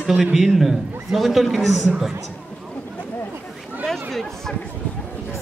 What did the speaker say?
Колыбельную, но вы только не засыпайте. Дождетесь.